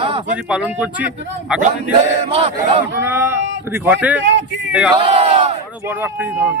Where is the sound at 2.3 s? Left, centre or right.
Right.